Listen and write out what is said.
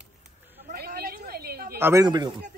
ആ, വിഴുങ്ങും വിഴുങ്ങും.